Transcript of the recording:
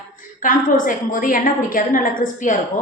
Cornflour சேர்க்கும்போது எண்ணெய் குடிக்காது, நல்லா கிறிஸ்பியாக இருக்கும்.